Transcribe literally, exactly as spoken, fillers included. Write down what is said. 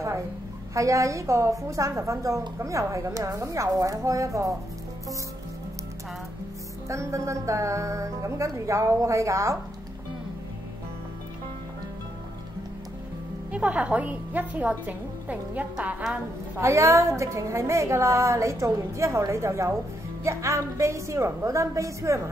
係係啊！呢個敷三十分鐘，咁又係咁樣，咁又係開一個嚇。噔噔噔噔，咁跟住又係搞。嗯。呢個係可以一次過整定一百罌，唔使。係啊，直情係咩㗎啦？你做完之後你就有一罌 base serum，嗰樽 base serum。